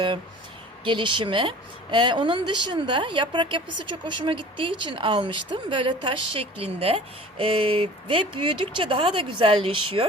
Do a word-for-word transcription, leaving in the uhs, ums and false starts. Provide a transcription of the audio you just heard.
Gelişimi. Ee, onun dışında yaprak yapısı çok hoşuma gittiği için almıştım. Böyle taş şeklinde ee, ve büyüdükçe daha da güzelleşiyor.